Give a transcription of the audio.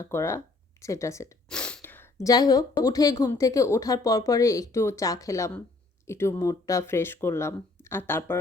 করা, সেটা সেটা। যাই হোক, উঠে ঘুম থেকে ওঠার পরপরই একটু চা খেলাম, একটু মুডটা ফ্রেশ করলাম, আর তারপর।